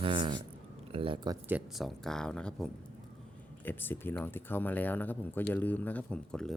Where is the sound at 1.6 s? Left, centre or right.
Centre.